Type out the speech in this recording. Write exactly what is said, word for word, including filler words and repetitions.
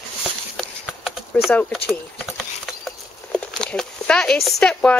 Result achieved. Okay, that is step one.